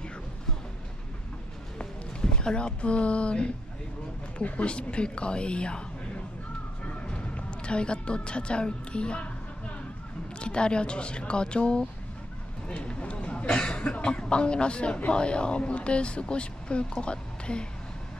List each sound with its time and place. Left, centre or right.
2.3 s speech: left
6.9 s speech: left
10.4 s speech: left